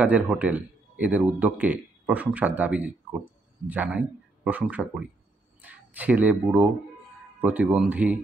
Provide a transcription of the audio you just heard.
কাজের হোটেল, এদের উদ্যোগকে প্রশংসার দাবি জানাই, প্রশংসা করি। ছেলে, বুড়ো, প্রতিবন্ধী।